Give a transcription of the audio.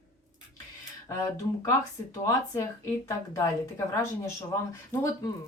Думках, ситуаціях і так далі. Таке враження, що вам. Ну от.